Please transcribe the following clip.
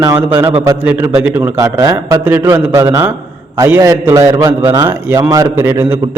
நான் வந்து பார்த்தீங்கன்னா இப்போ 10 லிட்டர் பக்கெட் உங்களுக்கு காட்டுறேன். 10 லிட்டர் வந்து பார்த்தீங்கன்னா 5900 ரூபாய் வந்து பார்த்தீங்கன்னா எம்ஆர்பி ரேட் வந்து கொடுத்து.